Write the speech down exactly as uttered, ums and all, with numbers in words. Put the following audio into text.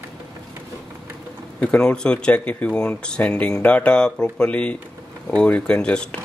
You can also check if you want sending data properly, or you can just